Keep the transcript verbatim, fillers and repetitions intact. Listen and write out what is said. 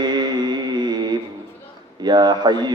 ইয়া হাইয়্যু।